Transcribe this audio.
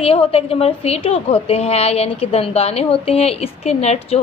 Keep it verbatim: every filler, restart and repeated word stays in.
ये होता है कि जो हमारे फीट होते हैं यानी कि दंदाने होते हैं, इसके नट जो।